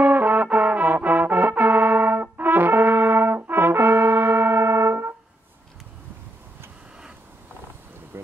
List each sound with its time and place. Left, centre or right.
0.0 s music: right